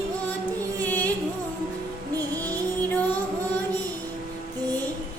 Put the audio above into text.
হতে ঘুম নীল হরি কে।